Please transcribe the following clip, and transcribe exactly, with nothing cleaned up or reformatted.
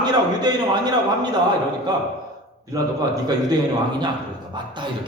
왕이라고, 유대인의 왕이라고 합니다. 이러니까 빌라도가 네가 유대인의 왕이냐? 그러니까 맞다 이렇게.